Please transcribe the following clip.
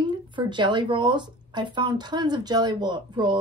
For jelly rolls, I found tons of jelly rolls.